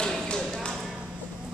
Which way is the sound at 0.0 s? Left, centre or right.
Centre.